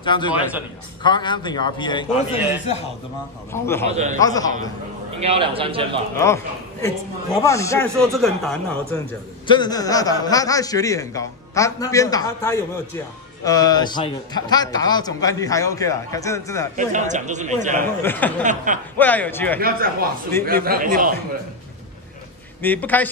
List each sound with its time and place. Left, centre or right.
0.0 s a man's voice: centre
0.3 s a man's voice: centre
1.0 s a man's voice: centre
2.3 s a man's voice: centre
3.9 s speech: right
4.2 s a man's voice: centre
5.2 s a man's voice: centre
6.1 s a man's voice: centre
16.7 s speech: right
18.0 s a man's voice: centre
18.4 s speech: right
18.9 s a man's voice: centre
19.6 s speech: right
22.6 s a man's voice: centre